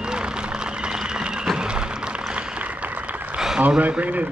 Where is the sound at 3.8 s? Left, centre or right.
Right.